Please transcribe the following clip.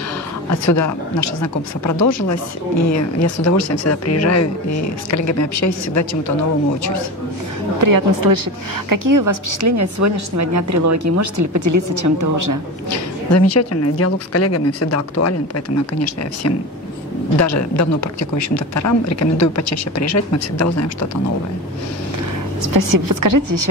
Отсюда наше знакомство продолжилось, и я с удовольствием всегда приезжаю и с коллегами общаюсь, всегда чему-то новому учусь. Приятно слышать. Какие у вас впечатления от сегодняшнего дня трилогии? Можете ли поделиться чем-то уже? Замечательно. Диалог с коллегами всегда актуален, поэтому, конечно, я всем, даже давно практикующим докторам, рекомендую почаще приезжать, мы всегда узнаем что-то новое. Спасибо. Подскажите еще